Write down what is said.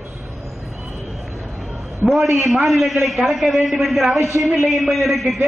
மோடி மாநிலங்களை கலக்க வேண்டும் என்கிற அவசியம் இல்லை என்பது எனக்கு.